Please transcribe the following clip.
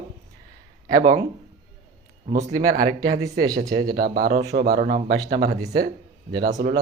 এবং মুসলিমের আরেকটি হাদিসে এসেছে, যেটা 1212 22 নম্বর হাদিসে, যে রাসূলুল্লাহ।